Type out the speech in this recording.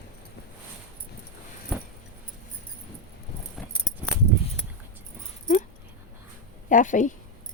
Ya foi.